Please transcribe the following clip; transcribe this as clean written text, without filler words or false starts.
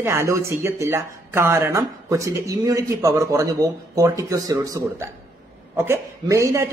Hello ചെയ്യത്തില്ല. കാരണം കൊച്ചിന്റെ ഇമ്മ്യൂണിറ്റി പവർ കുറഞ്ഞു പോകും കോർട്ടിക്കോസ്റ്റിറോയിഡ്സ് കൊടുത്താൽ. ഓക്കെ, മെയിനായിട്ട്.